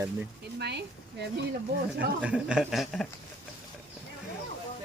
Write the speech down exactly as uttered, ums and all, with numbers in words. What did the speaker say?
บนี้ เห็นไหมแบบนี้ระโบชอบ